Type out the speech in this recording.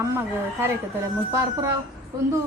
ಅಮ್ಮಗ ತರೆಕತ್ತಲೆ ಮುಲ್ಪಾರ್ ಪೂರ ಒಂದು.